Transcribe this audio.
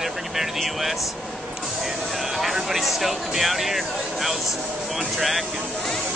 Different compared to the U.S. And everybody's stoked to be out here. That was a fun track, and